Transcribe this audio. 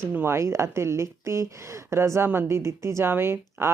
سنوائی اتے لکھتی رضامندی دتی جاوے۔